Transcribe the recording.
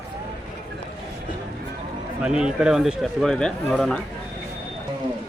ಬನ್ನಿ, ಈ ಕಡೆ ಒಂದಿಷ್ಟು ಎತ್ತುಗಳಿದೆ, ನೋಡೋಣ.